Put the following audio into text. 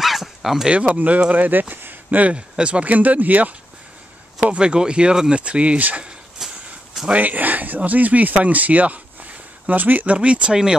I'm havering now already. Now, as we're going down here, what have we got here in the trees? Right, there's these wee things here, and they're wee tiny.